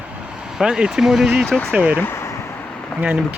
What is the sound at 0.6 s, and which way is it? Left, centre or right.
Speech, centre.